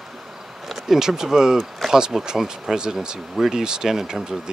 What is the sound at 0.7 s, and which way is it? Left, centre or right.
Speech, centre.